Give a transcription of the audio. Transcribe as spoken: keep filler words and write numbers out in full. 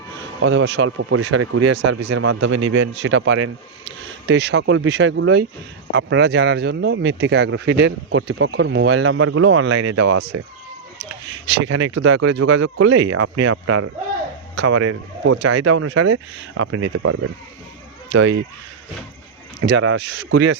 অথবা স্বল্প পরিসরে কুরিয়ার সার্ভিসের মাধ্যমে নেবেন সেটা পারেন। তো এই সকল বিষয়গুলোই আপনারা জানার জন্য মৃত্তিকা অ্যাগ্রোফিডের কর্তৃপক্ষের মোবাইল নাম্বারগুলো অনলাইনে দেওয়া আছে, সেখানে একটু দয়া করে যোগাযোগ করলেই আপনি আপনার খাবারের চাহিদা অনুসারে আপনি নিতে পারবেন। তো এই যারা কুরিয়ার।